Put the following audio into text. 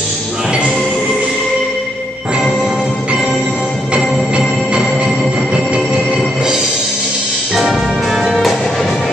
Right.